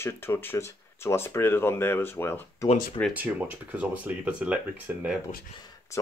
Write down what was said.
Touch it. So I sprayed it on there as well. Don't want to spray it too much because obviously there's electrics in there, but it's